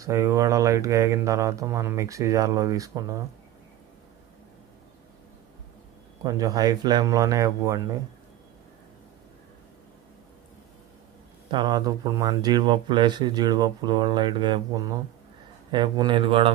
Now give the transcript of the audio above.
So ఇవి కూడా లైట్గా వేగిన తర్వాత మనం మిక్సీ జార్లో తీసుకుందాం. కొంచెం హై ఫ్లేమ్లోనే వేపుకోండి. తర్వాత ఇప్పుడు మనం జీడిపప్పులు వేసి జీడిపప్పులు కూడా లైట్గా వేపుకుందాం. వేపుకుని ఇది కూడా.